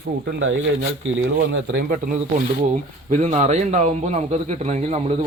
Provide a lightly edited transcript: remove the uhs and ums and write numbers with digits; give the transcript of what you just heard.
Fruit ഉണ്ടായി കഴിഞ്ഞാൽ കിളികൾ വന്ന് എത്രയും പെട്ടെന്ന് ഇത് കൊണ്ടുപോകും. ഇത് നിറയെ ഉണ്ടാവുമ്പോൾ നമുക്കത് കിട്ടണമെങ്കിൽ നമ്മളിത്